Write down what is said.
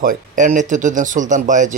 হয়। এর নেতৃত্ব দেন সুলতান বায়েজিদ।